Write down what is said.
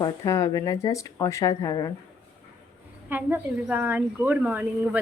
কথা হবে না, জাস্ট অসাধারণ। Hello everyone, good morning.